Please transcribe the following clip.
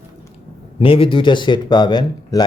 Navy দুইটা set পাবেন।